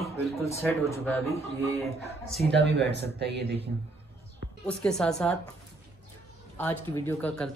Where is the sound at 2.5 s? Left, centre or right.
Right.